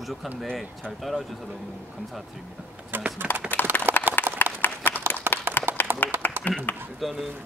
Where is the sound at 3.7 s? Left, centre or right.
Left.